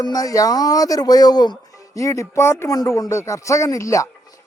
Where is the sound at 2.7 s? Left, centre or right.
Left.